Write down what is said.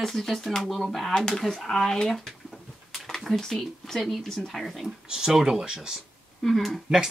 This is just in a little bag because I could sit and eat this entire thing. So delicious. Next.